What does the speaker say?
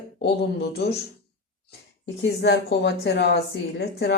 olumludur. İkizler, Kova, Terazi ile.